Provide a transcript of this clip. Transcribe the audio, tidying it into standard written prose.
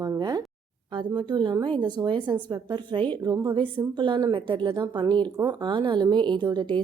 அது மட்டும் இல்லாமல் இந்த soya chunks pepper fry ரொம்பவே சிம்பிளான மெத்தடில் தான் பண்ணியிருக்கோம். ஆனாலுமே இதோட டேஸ்ட்.